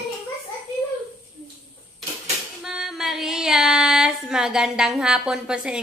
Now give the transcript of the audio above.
Mga Marias, magandang hapon po sa